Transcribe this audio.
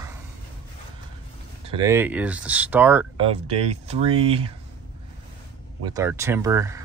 Today is the start of day 3 with our timber.